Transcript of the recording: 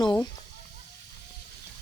No.